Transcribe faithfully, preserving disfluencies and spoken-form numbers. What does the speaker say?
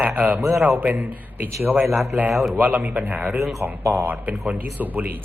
เอ่อเมื่อเราเป็นติดเชื้อไวรัสแล้ว หรือว่าเรามีปัญหาเรื่องของปอด เป็นคนที่สูบบุหรี่